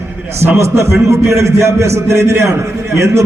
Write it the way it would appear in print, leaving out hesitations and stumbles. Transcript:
സമസ്ത പെൺകുട്ടിയുടെ വിദ്യാഭ്യാസത്തിനെതിരാണ് എന്ന്.